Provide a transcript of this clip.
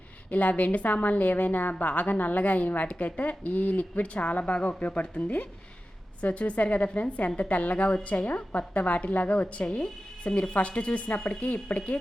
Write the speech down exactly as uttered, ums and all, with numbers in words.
ఇలా వెండి సామాన్లు ఏవైనా బాగా నల్లగా అయిన వాటికైతే ఈ లిక్విడ్ చాలా బాగా ఉపయోగపడుతుంది. సో చూసారు కదా ఫ్రెండ్స్, ఎంత తెల్లగా వచ్చాయో, కొత్త వాటిలాగా వచ్చాయి. సో మీరు ఫస్ట్ చూసినప్పటికీ ఇప్పటికీ.